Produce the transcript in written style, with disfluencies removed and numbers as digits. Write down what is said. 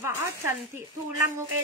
Võ Trần Thị Thu Lâm ok.